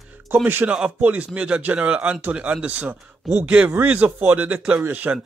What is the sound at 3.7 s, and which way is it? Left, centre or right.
Speech, right.